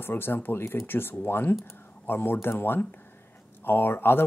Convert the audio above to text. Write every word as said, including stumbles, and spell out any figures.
For example, you can choose one or more than one, or other.